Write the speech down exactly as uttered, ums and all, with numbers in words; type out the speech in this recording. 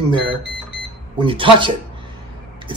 There when you touch it. It's